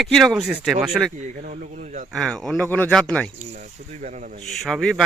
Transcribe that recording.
কি রকম সিস্টেম আসলে? এখানে অন্য কোনো জাত? হ্যাঁ, অন্য কোনো জাত নাই। না, শুধুই ব্যানানা ম্যাঙ্গো। সবই।